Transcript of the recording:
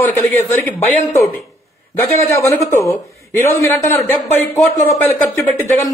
కలిగేసరికి భయంతో గజగజ వణుకుతూ ఈ రోజు మీరు అంటున్నారు 70 కోట్ల రూపాయలు ఖర్చు పెట్టి జగన్.